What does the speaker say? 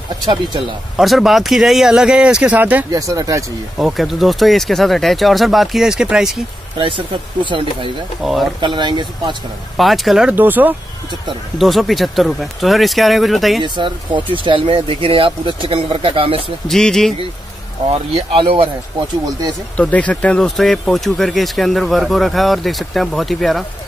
अच्छा भी चल रहा है। और सर बात की जाए ये अलग है या इसके साथ है? ये सर अटैच है। ओके, तो दोस्तों ये इसके साथ अटैच है। और सर बात की जाए इसके प्राइस की? प्राइस सर का 275 है। और कलर आएंगे इसमें 5 कलर। 5 कलर 275 रुपए। 275 रुपए। तो सर इसके बारे में कुछ बताइए। ये सर पोचू स्टाइल में देखिए रहे आप, पूरा चिकन वर्क का काम है इसमें। जी जी। और ये ऑल ओवर है, पोचू बोलते हैं इसे। तो देख सकते हैं दोस्तों ये पोचू करके इसके अंदर वर्क हो रखा है और देख सकते हैं बहुत ही प्यारा।